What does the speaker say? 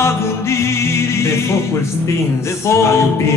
Gândirii, de focul stins al iubirii.